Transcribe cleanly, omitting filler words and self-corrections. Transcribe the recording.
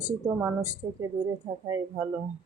দূষিত মানুষ থেকে দূরে থাকাই ভালো।